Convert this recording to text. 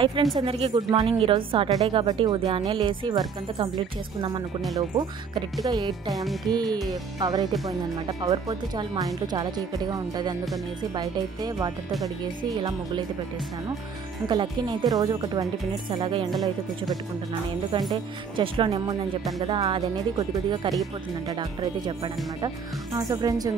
Hi friends, అందరికీ good morning. ఈరోజు Saturday కాబట్టి ఉదయాన్నే లేచి వర్క్ అంతా కంప్లీట్ చేసుకుందాం అనుకునే లోపు కరెక్ట్గా 8 టైంకి పవర్ అయితే పోయిందనమాట. పవర్ పోతే చాలు మా ఇంట్లో చాలా చీకటిగా ఉంటుంది. అందుకనేసి బయట అయితే వాటర్తో కడిగేసి ఇలా ముగ్గులు అయితే పెట్టేస్తాను. ఇంకా లక్కీని అయితే రోజు ఒక 20 మినిట్స్ అలాగే ఎండలో అయితే కూర్చోబెట్టుకుంటున్నాను. ఎందుకంటే చెస్ట్లో నెమ్ము ఉందని చెప్పాను కదా, అది అనేది కొద్ది కొద్దిగా కరిగిపోతుందంట, డాక్టర్ అయితే చెప్పాడనమాట. So friends,